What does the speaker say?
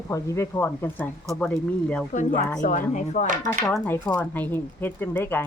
ข่อยสิไปฟ้อนจังซั่นข่อยบ่ได้มีเหล้ากินยา เพิ่นฮอดสอนให้ฟ้อน มาสอนให้ฟ้อนให้เฮ็ดจังได๋ก็